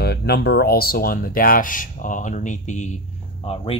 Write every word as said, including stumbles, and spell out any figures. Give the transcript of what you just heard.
Number also on the dash uh, underneath the uh, radio.